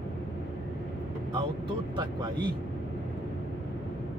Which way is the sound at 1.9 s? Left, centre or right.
Centre.